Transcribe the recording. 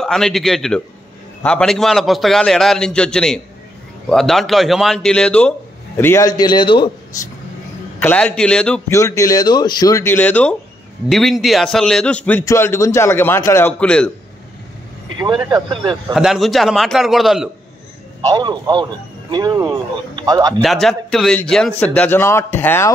Uneducated. ఆ పనికిమాల పుస్తకాలు ఎడారి నుంచి వచ్చినాయి. దాంట్లో హ్యుమానిటీ లేదు, రియాలిటీ లేదు, క్లారిటీ లేదు, ప్యూరిటీ లేదు, షూరిటీ లేదు, డివినిటీ అసలు లేదు, స్పిరిచువాలిటీ గురించి వాళ్ళకి మాట్లాడే హక్కు లేదు. హ్యూమానిటీ అసలు లేదు సార్. దాని గురించి అలా మాట్లాడకూడదు వాళ్ళు. అవును అవును, నేను Desert religions does not have.